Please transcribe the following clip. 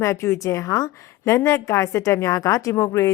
မှတ်ပြုခြင်းဟာလက်နက်ကိုင်စစ်တပ်များကဒီမိုကရေ